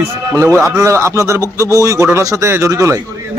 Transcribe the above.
মানে ওই আপনাদের বক্তব্য ওই ঘটনার সাথে জড়িত নাই?